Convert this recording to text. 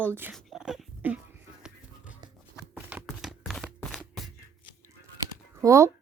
Olacağım. Hop.